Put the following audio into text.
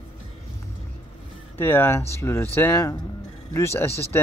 Det er sluttet til lysassistent.